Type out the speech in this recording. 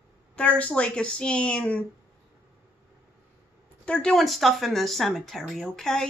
There's like a scene, they're doing stuff in the cemetery, okay?